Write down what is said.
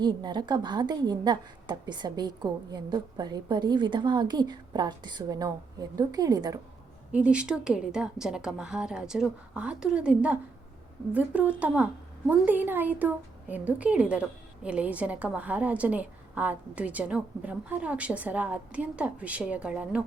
ಈ ನರಕ ಬಾಧೆಯಿಂದ ತಪ್ಪಿಸಬೇಕು ಎಂದು ಪರಿಪರಿ ವಿಧವಾಗಿ ಪ್ರಾರ್ಥಿಸುವೆನು ಎಂದು ಕೇಳಿದರು. ಇದಿಷ್ಟು ಕೇಳಿದ ಜನಕ ಮಹಾರಾಜರು ಆತುರದಿಂದ, ವಿಪ್ರೋತ್ತಮ, ಮುಂದೇನಾಯಿತು ಎಂದು ಕೇಳಿದರು. ಎಲೈ ಜನಕ ಮಹಾರಾಜನೇ, ಆ ದ್ವಿಜನು ಬ್ರಹ್ಮರಾಕ್ಷಸರ ಅತ್ಯಂತ ವಿಷಯಗಳನ್ನು.